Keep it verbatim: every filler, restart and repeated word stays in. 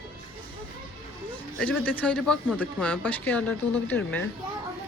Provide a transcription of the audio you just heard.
Acaba detaylı bakmadık mı? Başka yerlerde olabilir mi?